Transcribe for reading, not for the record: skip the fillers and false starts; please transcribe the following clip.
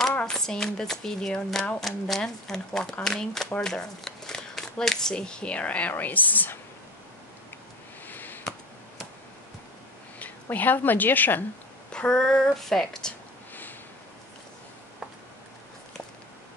Are seeing this video now and then and who are coming further. Let's see here, Aries. We have Magician. Perfect.